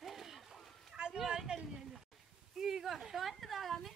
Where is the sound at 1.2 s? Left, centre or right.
Centre.